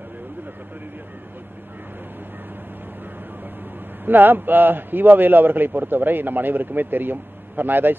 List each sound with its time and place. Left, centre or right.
4.0 s a man's voice: right